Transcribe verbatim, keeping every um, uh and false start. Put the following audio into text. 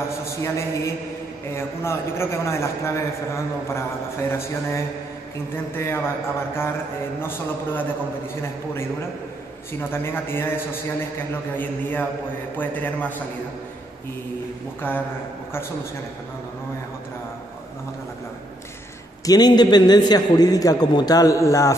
Sociales y eh, una, yo creo que una de las claves, Fernando, para la federación es que intente abarcar eh, no solo pruebas de competiciones puras y duras, sino también actividades sociales, que es lo que hoy en día pues, puede tener más salida, y buscar, buscar soluciones, Fernando, no es otra, no es otra la clave. ¿Tiene independencia jurídica como tal la